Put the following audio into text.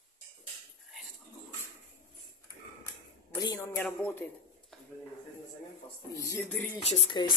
Блин, он не работает. Ядрическая.